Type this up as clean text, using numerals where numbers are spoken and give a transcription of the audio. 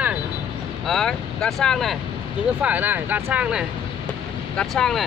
Đấy, gạt sang này, dùng tay phải này, gạt sang này, gạt sang này.